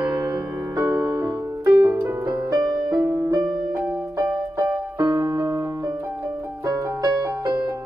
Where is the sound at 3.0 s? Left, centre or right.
Right.